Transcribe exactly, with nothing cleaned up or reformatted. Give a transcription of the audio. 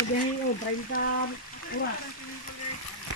Biyahe o treinta oras.